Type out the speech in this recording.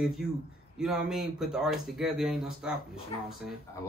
If you, you know what I mean, put the artists together, ain't no stopping us, you know what I'm saying?